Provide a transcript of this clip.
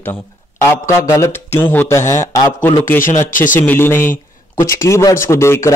हूँ। आपका गलत क्यों होता है? आपको लोकेशन अच्छे से मिली नहीं, कुछ कीवर्ड्स को देखकर।